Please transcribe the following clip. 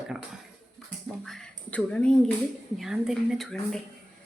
അപ്പോൾ ചുടണമെങ്കിൽ ഞാൻ തന്നെ ചുടണ്ടേ.